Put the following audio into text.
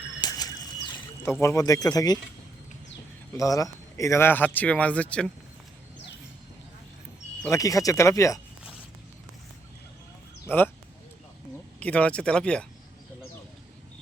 তো পরপর দেখতে থাকি দাদারা। এই দাদা হাত ছিপে মাছ ধরছেন। দাদা কি খাচ্ছে? তেলাপিয়া? দাদা কি ধরা হচ্ছে? তেলাপিয়া।